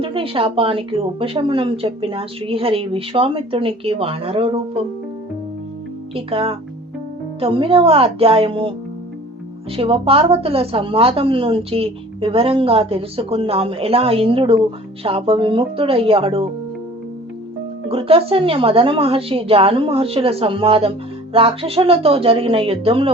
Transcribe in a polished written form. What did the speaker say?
ఇంద్రుని శాపానికి ఉపశమనం చెప్పిన శ్రీహరి విశ్వామిత్రునికి వానర రూపం. ఇక 9వ అధ్యాయము శివపార్వతుల సంవాదం నుంచి వివరంగా తెలుసుకుందాం. ఎలా ఇంద్రుడు శాప విముక్తుడయ్యాడు. ఘృతసన్య మదన మహర్షి జాను మహర్షుల సంవాదం. రాక్షసులతో జరిగిన యుద్ధంలో.